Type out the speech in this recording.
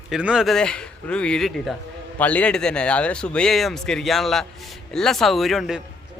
ഇരുന്ന് നോക്കതേ ഒരു വീട് കിട്ടിയിട്ടാ, പള്ളിയുടെ അടുത്ത് തന്നെ. രാവിലെ സുബഹി നമസ്കരിക്കാനുള്ള എല്ലാ സൗകര്യമുണ്ട്.